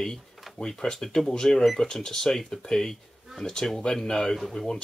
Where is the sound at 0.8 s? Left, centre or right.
Left.